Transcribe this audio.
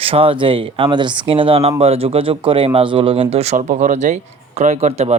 সহজেই আমাদের স্ক্রিনে দেওয়া নাম্বারে যোগাযোগ করে এই মাছগুলো কিন্তু স্বল্প খরচেই ক্রয় করতে পারবেন।